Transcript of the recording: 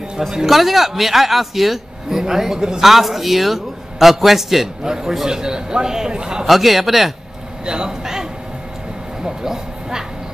Kau nak cakap, "May I ask you a question?" Okay, apa dia?